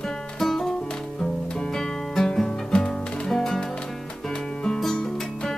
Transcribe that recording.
(no speech)